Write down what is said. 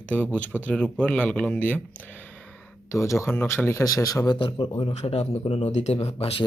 হবে ভুজপত্রের উপর লাল কলম দিয়ে। তো যখন নকশা লেখা শেষ হবে তারপর ওই নকশাটা আপনি কোনো নদীতে ভাসিয়ে।